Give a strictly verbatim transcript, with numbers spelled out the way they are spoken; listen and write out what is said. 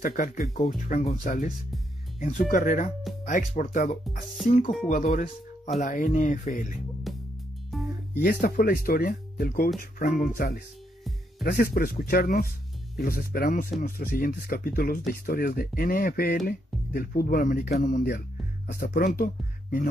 Destacar que el coach Frank González en su carrera ha exportado a cinco jugadores a la N F L. Y esta fue la historia del coach Frank González. Gracias por escucharnos y los esperamos en nuestros siguientes capítulos de historias de N F L y del fútbol americano mundial. Hasta pronto. Mi nombre